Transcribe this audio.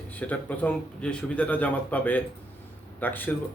সেটা প্রথম যে সুবিধাটা জামাত পাবে, ডাকসুর।